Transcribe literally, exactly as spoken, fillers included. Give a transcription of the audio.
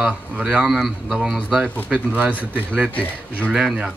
Verjamem, da bomo zdaj po petindvajsetih letih življenja.